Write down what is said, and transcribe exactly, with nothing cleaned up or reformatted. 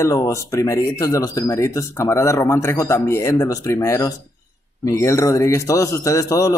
Los primeritos de los primeritos. Camarada Román Trejo también de los primeros. Miguel Rodríguez, todos ustedes, todos los